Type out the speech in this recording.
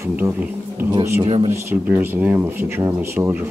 From Dublin. The holster Germany. Still bears the name of the German soldier.